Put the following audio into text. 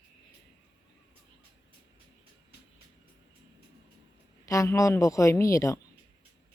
ทางเฮามันบ่ค่อยมีดอก